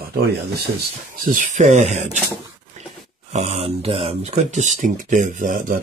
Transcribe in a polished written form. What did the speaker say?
Oh yeah, this is Fairhead, and it's quite distinctive that